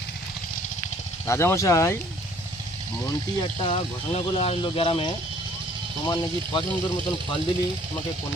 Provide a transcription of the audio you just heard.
রাজামশাই, মন্ত্রী একটা ঘোষণা করে আসলো গ্রামে, তোমার নাকি পছন্দের মতন ফল দিলি তোমাকে।